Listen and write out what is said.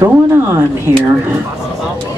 Going on here?